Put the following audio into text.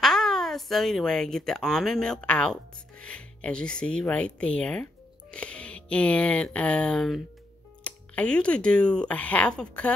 So anyway, I get the almond milk out, as you see right there. And I usually do a half of cup.